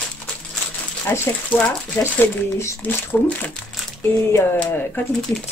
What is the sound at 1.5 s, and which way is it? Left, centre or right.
Speech, left.